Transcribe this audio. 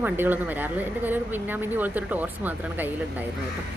വണ്ടികളൊന്നും വരാറില്ല. എന്റെ കയ്യിലൊരു മിന്നാമിന്നി പോലത്തെ ഒരു ടോർച്ച് മാത്രമാണ് കയ്യിലുണ്ടായിരുന്നത് കേട്ടോ.